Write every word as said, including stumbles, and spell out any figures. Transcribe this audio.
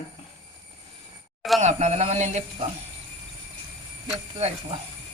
ಬಂಗಪ್ಪನ ನಮ್ಮನೆ ದೆಪ್ಪುಗ ದೆತ್ತು ಕರಿಪುಗ.